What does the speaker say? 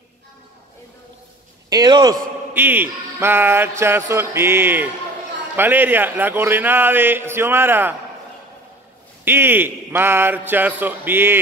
E2 y marcha sol. Bien. Valeria, la coordenada de Xiomara. Y marcha sol. Bien.